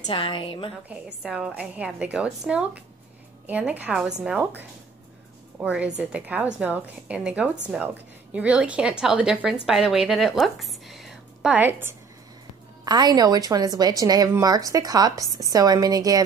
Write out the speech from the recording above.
Time. Okay, so I have the goat's milk and the cow's milk. Or is it the cow's milk and the goat's milk? You really can't tell the difference by the way that it looks, but I know which one is which, and I have marked the cups, so I'm going to give